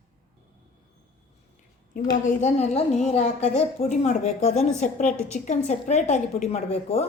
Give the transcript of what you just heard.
ಇವಾಗ ಇದನ್ನೆಲ್ಲ ನೀರು ಹಾಕದೆ ಪುಡಿ ಮಾಡಬೇಕು. ಅದನ್ನು ಸೆಪ್ರೇಟ್, ಚಿಕನ್ ಸೆಪ್ರೇಟಾಗಿ ಪುಡಿ ಮಾಡಬೇಕು.